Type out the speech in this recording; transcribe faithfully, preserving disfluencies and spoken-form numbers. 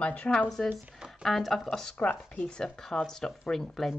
My trousers, and I've got a scrap piece of cardstock for ink blending.